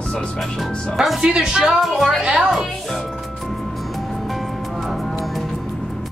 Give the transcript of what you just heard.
So special. So come see the show or else! Bye.